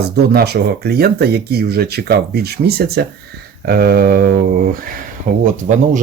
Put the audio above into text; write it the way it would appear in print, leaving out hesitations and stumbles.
До нашого клієнта, який вже чекав більш місяця. От, воно вже.